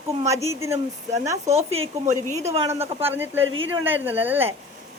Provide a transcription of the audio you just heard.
മജീദിനും എന്നാ സോഫിയക്കും ഒരു വീട് വേണമെന്നൊക്കെ പറഞ്ഞിട്ടുള്ള ഒരു വീഡിയോ ഉണ്ടായിരുന്നല്ലോ അല്ലേ?